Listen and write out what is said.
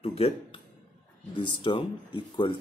to get this term equal